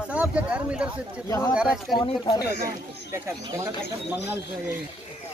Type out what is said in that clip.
सबके घर में इधर से यहाँ तक पानी मंगल से।